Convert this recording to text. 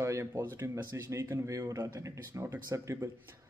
या positive message नहीं convey हो रहा, then it is not acceptable.